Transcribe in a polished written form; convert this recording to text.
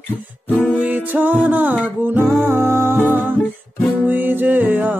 তুই ছানা বুনা, তুই যে।